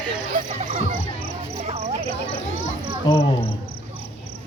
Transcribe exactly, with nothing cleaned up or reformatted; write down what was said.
โอ้